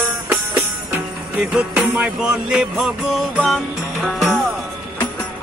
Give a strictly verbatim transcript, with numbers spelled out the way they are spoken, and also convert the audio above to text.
কেহ তোমায় বলে ভগবান।